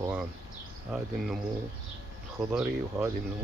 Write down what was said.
هذا النمو الخضري وهذا النمو.